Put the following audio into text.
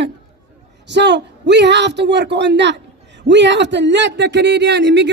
So we have to work on that. We have to let the Canadian immigrants.